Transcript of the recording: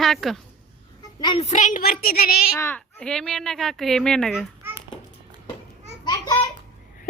ಹಾಕು. ನನ್ನ ಫ್ರೆಂಡ್ ಬರ್ತಿದ್ದಾರೆ. ಹಾ, ಹೇಮಿ ಅಣ್ಣಗ ಹಾಕು, ಹೇಮಿ ಅಣ್ಣಗ.